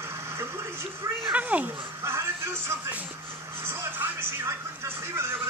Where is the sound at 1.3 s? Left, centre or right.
Right.